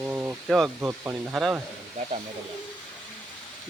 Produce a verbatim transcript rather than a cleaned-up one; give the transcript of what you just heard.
કેવા ધોધ પાણીના હારા આવે? દાટા મેરેલા.